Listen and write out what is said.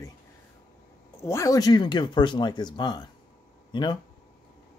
Why would you even give a person like this bond? You know?